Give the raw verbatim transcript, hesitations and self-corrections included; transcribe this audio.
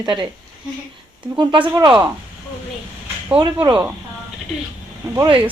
তারে তুমি কোন ক্লাসে পড়ো? পড়ে পড়ো, বড় হয়ে গেছো।